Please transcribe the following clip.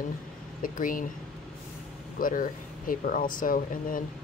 The green glitter paper also, and then